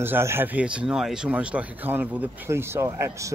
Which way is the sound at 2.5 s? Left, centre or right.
Right.